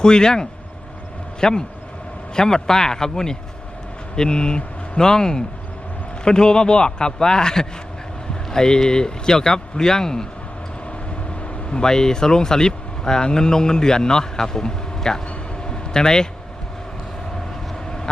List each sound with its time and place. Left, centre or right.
0.0 s a man's voice: centre
11.7 s speech: centre
15.6 s vehicle: centre